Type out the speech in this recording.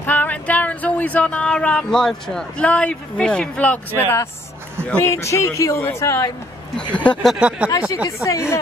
And Darren's always on our live chat, live fishing vlogs with us, being cheeky all the time. As you can see, look.